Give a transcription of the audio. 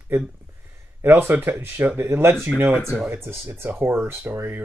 It also it lets you know it's a horror story.